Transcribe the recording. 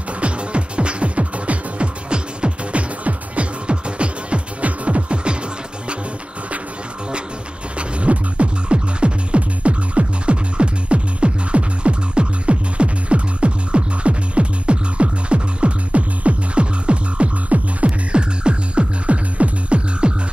(no speech)